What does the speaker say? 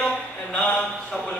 En ahng sapwellime.